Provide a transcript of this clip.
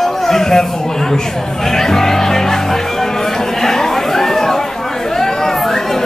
Be careful what you wish for.